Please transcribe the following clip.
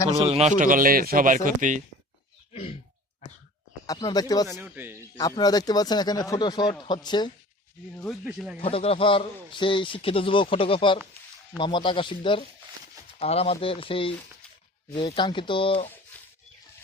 ফুলগুলো নষ্ট করলে সবার ক্ষতি। আপনারা দেখতে পাচ্ছেন এখানে ফটোশুট হচ্ছে। ফটোগ্রাফার সেই শিক্ষিত যুবক ফটোগ্রাফার মোহাম্মদ আকাশ শিকদার, আর আমাদের সেই যে কাঙ্ক্ষিত।